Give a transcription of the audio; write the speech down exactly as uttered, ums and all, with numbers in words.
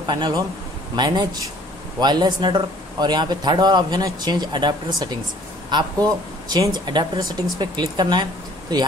Panel home, manage wireless network और यहाँ पे थर्ड वाला ऑप्शन है change adapter settings. आपको change adapter settings पे क्लिक करना है। तो यहाँ।